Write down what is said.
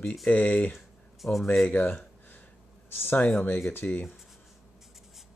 Be A omega sine omega t.